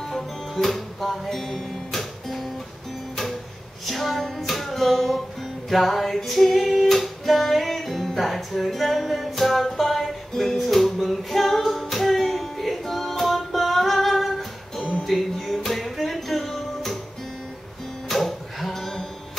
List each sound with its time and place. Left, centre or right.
0.1 s music: centre
3.8 s music: centre
18.0 s music: centre